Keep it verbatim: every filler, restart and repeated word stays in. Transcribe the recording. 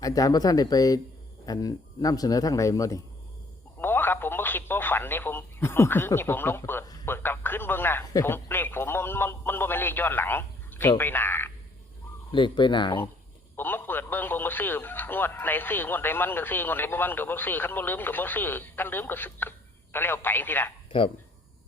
อาจารย์บ่ท่านได้ไปอันนำเสนอทางใดบ่นี่ บ่ครับผมบ่คิดบ่ฝันนี่ผมเมื่อคืนนี่ผมลองเปิดเปิดกลับคืนเบิ่งนะผมเลขผมมันมันมันบ่แม่นเลขย้อนหลังเลขไปหน้า เลขไปหน้า ผม ผมมาเปิดเบิ่งผมก็ซื้องวดไหนซื้องวดใดมันก็ซื้องวดไหนบ่มันก็บ่ซื้อคันบ่ลืมก็บ่ซื้อคันลืมก็ซื้อก็แล้วไปจังซี่นะ ครับ